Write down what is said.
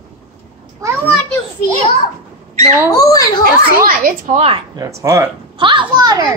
I want to feel. No. Oh, it's hot. It's hot. It's hot. Yeah, it's hot. Hot water.